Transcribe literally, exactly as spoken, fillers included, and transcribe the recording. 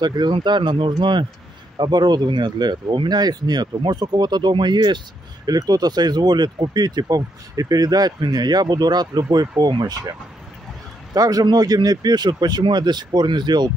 Горизонтально, нужно оборудование для этого. У меня их нету. Может, у кого-то дома есть, или кто-то соизволит купить и, и передать мне. Я буду рад любой помощи. Также многие мне пишут, почему я до сих пор не сделал.